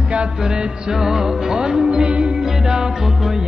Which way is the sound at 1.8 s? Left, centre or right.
Right.